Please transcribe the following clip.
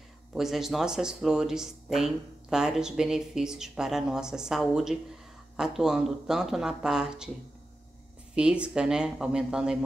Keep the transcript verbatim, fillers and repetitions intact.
Pois as nossas flores têm vários benefícios para a nossa saúde, atuando tanto na parte física, né, aumentando a